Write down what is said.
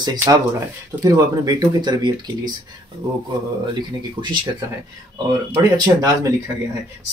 से हिसाब हो रहा है, तो फिर वो अपने बेटों की तरबियत के लिए वो लिखने की कोशिश करता है और बड़े अच्छे अंदाज में लिखा गया है।